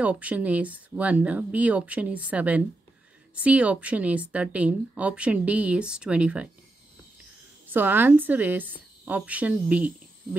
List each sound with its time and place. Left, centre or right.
0.0 s a woman's voice: centre
7.6 s a woman's voice: centre